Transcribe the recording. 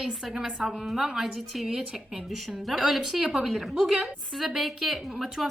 Instagram hesabımdan IGTV'ye çekmeyi düşündüm. Öyle bir şey yapabilirim. Bugün size belki motivasyon